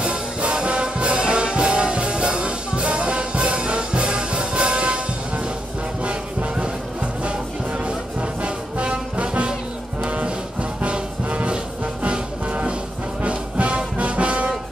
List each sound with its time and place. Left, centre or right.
0.0 s music: right
13.2 s brass instrument: right